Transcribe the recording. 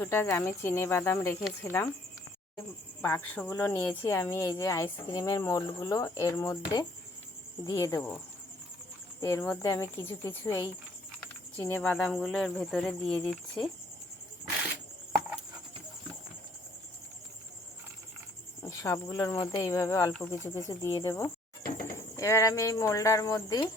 ওটা আমি চিনে বাদাম রেখেছিলাম, বাক্সগুলো নিয়েছি আমি। এই যে আইসক্রিমের মোল্ডগুলো এর মধ্যে দিয়ে দেবো। এর মধ্যে আমি কিছু কিছু এই চিনে বাদামগুলো এর ভেতরে দিয়ে দিচ্ছি। সবগুলোর মধ্যে এইভাবে অল্প কিছু কিছু দিয়ে দেব। এবার আমি এই মোল্ডার মধ্যে